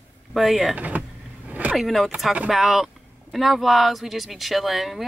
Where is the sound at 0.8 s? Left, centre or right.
Right.